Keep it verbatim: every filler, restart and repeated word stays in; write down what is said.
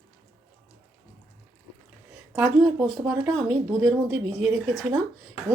কাজু আর পোস্ত বাটাটা আমি দুধের মধ্যে ভিজিয়ে রেখেছিলাম।